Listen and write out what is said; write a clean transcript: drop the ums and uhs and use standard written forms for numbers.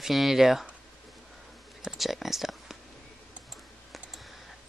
You need to do. Gotta check my stuff.